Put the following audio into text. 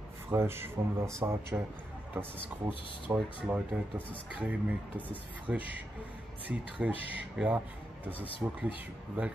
Fresh von Versace. Das ist großes Zeugs, Leute. Das ist cremig, das ist frisch, zitrisch, ja. Das ist wirklich Welt.